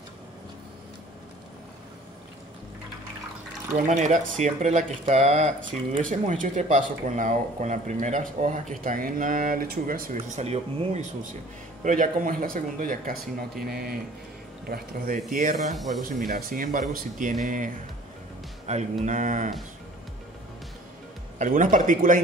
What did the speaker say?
De igual manera, siempre la que está, si hubiésemos hecho este paso con las primeras hojas que están en la lechuga, se hubiese salido muy sucia. Pero ya como es la segunda, ya casi no tiene rastros de tierra o algo similar. Sin embargo, sí tiene algunas partículas.